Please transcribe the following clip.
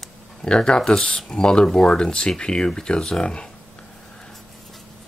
Yeah, I got this motherboard and CPU because